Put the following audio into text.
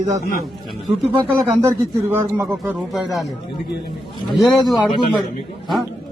చుట్టుపక్కలకు అందరికి ఇచ్చారు, వరకు మాకు ఒక్క రూపాయి రాలేదు. ఇయ్యలేదు, అడుగు మరి. ఆ?